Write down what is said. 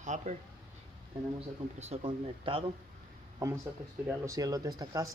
Hopper. Tenemos el compresor conectado. Vamos a texturear los cielos de esta casa.